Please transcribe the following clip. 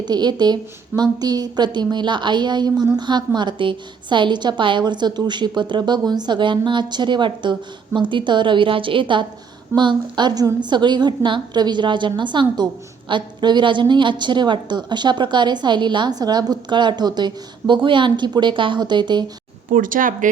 येते. मग ती प्रतिमेला आई आई म्हणून हाक मारते. सायलीच्या पायावरचं तुळशीपत्र बघून सगळ्यांना आश्चर्य वाटतं. मग तिथं रविराज येतात. मग अर्जुन सगळी घटना रविराजांना सांगतो. रविराजांनाही आश्चर्य वाटतं. अशा प्रकारे सायलीला सगळा भूतकाळ आठवतोय. बघूया आणखी पुढे काय होतंय ते पुढच्या अपडेट.